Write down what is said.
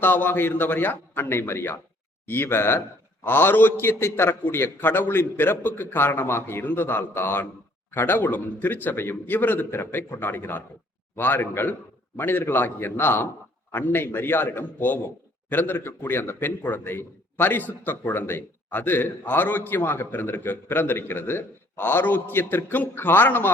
மாதாவாக இருந்தவர் யார்? அன்னை மரியாள். இவர் ஆரோக்கியத்தை தரக்கூடிய கடவுளின் பிறப்புக்கு காரணமாக இருந்ததால் தான் கடவுளும் திருச்சபையும் இவரது பிறப்பை கொண்டாடுகிறார்கள். வாருங்கள், மனிதர்களாகிய நாம் அன்னை மரியாளிடம் போவோம். பிறந்திருக்கக்கூடிய அந்த பெண் குழந்தை பரிசுத்த குழந்தை, அது ஆரோக்கியமாக பிறந்திருக்கிறது. ஆரோக்கியத்திற்கும் காரணமாக.